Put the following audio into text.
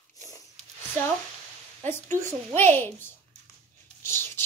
So, let's do some waves.